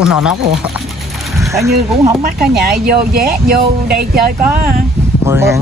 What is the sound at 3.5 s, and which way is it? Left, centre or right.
Speech, right.